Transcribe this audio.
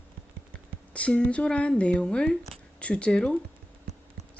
진솔한 내용을 주제로.